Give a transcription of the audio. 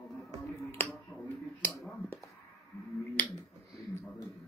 В направлении Кураша улетит шайба. Меняется время подачи.